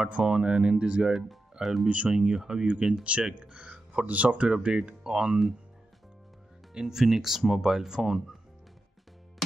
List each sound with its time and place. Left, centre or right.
0.0 s speech: right
1.6 s speech: centre
2.0 s speech: right
6.7 s speech: centre